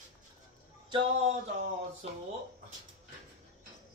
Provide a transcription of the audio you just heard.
Cho dò số.